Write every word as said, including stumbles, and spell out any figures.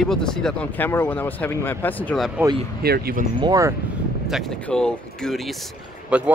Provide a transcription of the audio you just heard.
Able to see that on camera when I was having my passenger lap. Oh, you hear even more technical goodies. But